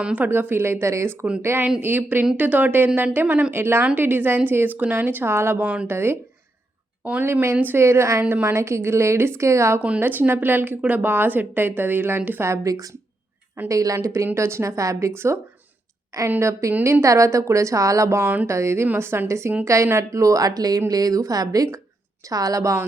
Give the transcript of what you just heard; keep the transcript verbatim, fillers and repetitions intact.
కంఫర్ట్గా ఫీల్ అవుతారు వేసుకుంటే. అండ్ ఈ ప్రింట్ తోటి ఏంటంటే మనం ఎలాంటి డిజైన్స్ వేసుకున్నా అని చాలా బాగుంటుంది. Only men's wear and మనకి లేడీస్కే కాకుండా చిన్నపిల్లలకి కూడా బాగా సెట్ అవుతుంది ఇలాంటి ఫ్యాబ్రిక్స్, అంటే ఇలాంటి ప్రింట్ వచ్చిన ఫ్యాబ్రిక్స్. అండ్ పిండిన తర్వాత కూడా చాలా బాగుంటుంది ఇది మస్తు, అంటే సింక్ అయినట్లు అట్లా ఏం లేదు, ఫ్యాబ్రిక్ చాలా బాగుంది.